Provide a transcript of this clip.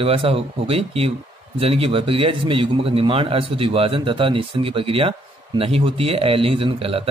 परिभाषा हो गई कि जनन की वह प्रक्रिया जिसमें युग्मक निर्माण, अर्धसूत्री विभाजन तथा निषेचन की प्रक्रिया नहीं होती है, अलिंग जनन कहलाता।